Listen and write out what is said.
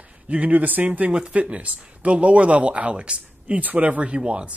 You can do the same thing with fitness. The lower level Alex eats whatever he wants.